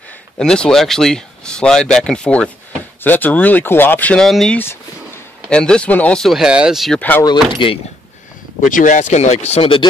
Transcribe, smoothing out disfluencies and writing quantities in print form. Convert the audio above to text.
And this will actually slide back and forth. So that's a really cool option on these. And this one also has your power lift gate, which you were asking like some of the